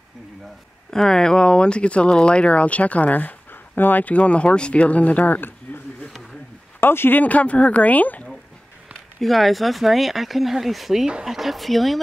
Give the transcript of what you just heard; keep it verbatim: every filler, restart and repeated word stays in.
Maybe not. All right, well, once it gets a little lighter, I'll check on her. I don't like to go in the horse field in the dark. Oh, she didn't come for her grain? Nope. You guys, last night I couldn't hardly sleep. I kept feeling